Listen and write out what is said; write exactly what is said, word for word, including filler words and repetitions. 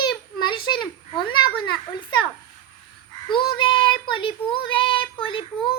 മനുഷ്യനും ഒന്നാകുന്ന ഉത്സവം. പൂവേ പൊലി പൂവേ പൊലി.